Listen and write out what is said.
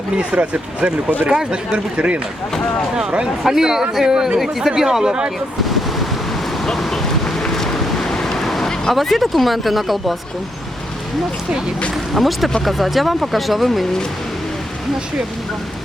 Адміністрація землю подарила, значить, должен бути ринок. Правильно? А не эти забігаловки. А у вас є документи на колбаску? У нас все є. А можете показати? Я вам покажу, а ви мені. На що я буду вам?